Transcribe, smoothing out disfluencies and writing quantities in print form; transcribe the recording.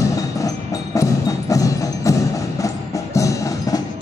(no speech)